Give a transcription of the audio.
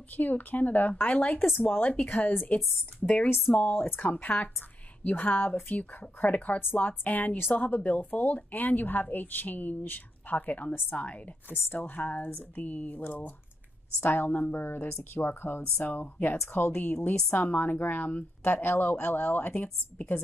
Cute, Canada. I like this wallet because it's very small, it's compact. You have a few credit card slots and you still have a billfold and you have a change pocket on the side. This still has the little style number. There's a QR code. So yeah, it's called the Lisa Monogram, that LOLL. I think it's because